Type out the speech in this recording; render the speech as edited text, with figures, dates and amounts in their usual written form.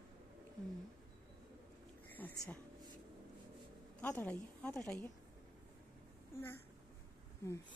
अच्छा, हाथ हटाइए, हाथ हटाइए। ना।